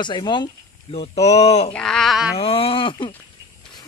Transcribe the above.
Sa imong luto. Yeah. Oh.